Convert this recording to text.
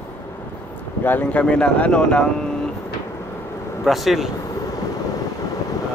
Galing kami ng Brazil.